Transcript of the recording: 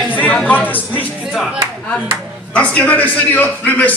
Den Willen Gottes nicht getan. Parce qu'il y en a des dire, le